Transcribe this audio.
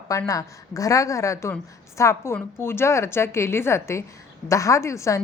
बाप्पांना घराघरातून स्थापून पूजा अर्चा केली जाते. 10 दिवसांची.